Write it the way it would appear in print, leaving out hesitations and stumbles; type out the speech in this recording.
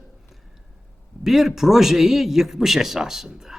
Bir projeyi yıkmış esasında.